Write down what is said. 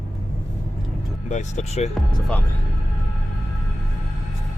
Base 103, cofamy.